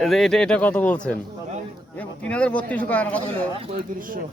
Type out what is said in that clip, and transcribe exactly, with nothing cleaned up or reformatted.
এটা এটা কত বলছেন? তিন হাজার বত্রিশশো কত হলো? পঁয়ত্রিশশো।